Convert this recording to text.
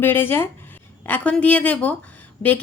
বেড়ে যায়। এখন দিয়ে দেব বেকিং।